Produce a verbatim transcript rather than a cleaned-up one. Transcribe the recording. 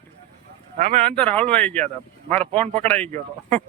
અમે અંદર હલવાઈ ગયા હતા, મારો ફોન પકડાઈ ગયો હતો.